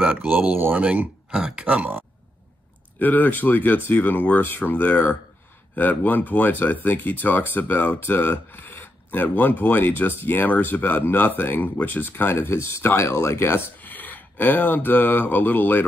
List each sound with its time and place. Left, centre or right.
0.0 s speech: right
3.0 s speech: left
13.7 s speech: left